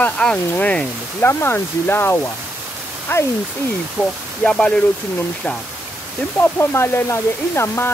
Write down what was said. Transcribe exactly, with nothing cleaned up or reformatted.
Angcwele, lamanzi lawa ayinsipho yabalelo thini nomhlaba. Impophoma lena-ke inamandla.